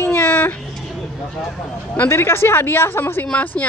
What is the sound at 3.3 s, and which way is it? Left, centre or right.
Speech, left.